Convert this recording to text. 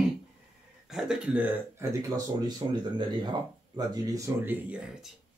هذيك la solution اللي درنا ليها la dilution اللي هي هادي.